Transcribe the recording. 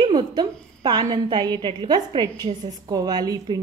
మొత్తం పాన్ అంతా అయ్యేటట్లుగా స్ప్రెడ్ చేసేసుకోవాలి.